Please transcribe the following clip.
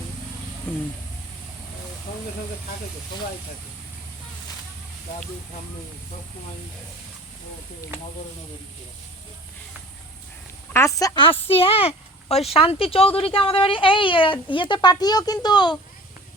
সঙ্গে সঙ্গে থাকে তো, সবাই থাকে, দাদু সামনে সবসময় ওকে নজরে নজরে। আচ্ছা, আসছি। হ্যাঁ, ওই শান্তি চৌধুরীকে আমাদের বাড়ি এই ইয়েতে পাঠিও কিন্তু।